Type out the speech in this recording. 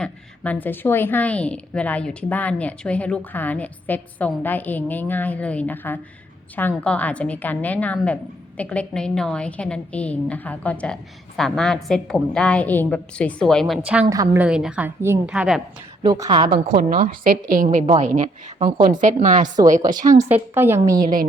มันจะช่วยให้เวลาอยู่ที่บ้านเนี่ยช่วยให้ลูกค้าเนี่ยเซ็ตทรงได้เองง่าย ๆเลยนะคะ ช่างก็อาจจะมีการแนะนำแบบเล็กๆน้อยๆแค่นั้นเองนะคะ ก็จะสามารถเซ็ตผมได้เองแบบสวยๆเหมือนช่างทำเลยนะคะ ยิ่งถ้าแบบลูกค้าบางคนเนาะเซ็ตเองบ่อยๆเนี่ย บางคนเซ็ตมาสวยกว่าช่างเซ็ตก็ยังมีเลย